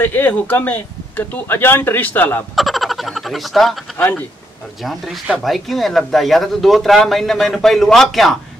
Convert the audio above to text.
ایہہ حکم ہے کہ توں ارجنٹ رشتہ لبھ۔ ارجنٹ رشتہ؟ ہاں جی۔ ارجنٹ رشتہ بھائی کیویں لبھدا؟ یا تاں توں 2-3 مہینے مینوں پہلوں آکھیا۔